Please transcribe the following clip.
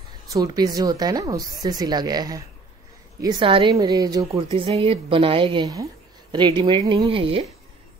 Suit piece जो होता है ना, उससे सिला गया है। ये सारे मेरे जो कुर्तीज़ हैं ये बनाए गए हैं, रेडीमेड नहीं है ये।